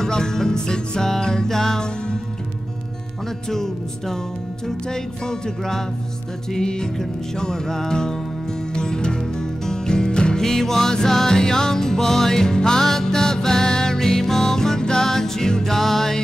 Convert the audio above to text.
Up and sits her down on a tombstone to take photographs that he can show around. He was a young boy at the very moment that you died.